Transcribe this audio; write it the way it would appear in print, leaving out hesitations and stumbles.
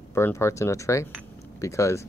Burn parts in a tray because